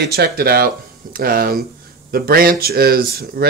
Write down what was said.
Checked it out. The branch is